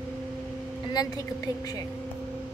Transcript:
And then take a picture.